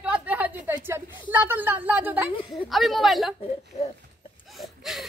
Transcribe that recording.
एकरा देह जीतै छी अभी। ला तो ला, ला जो दाई अभी मोबाइल ला।